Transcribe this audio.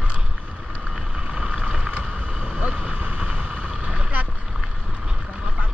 Oy. Ano plat?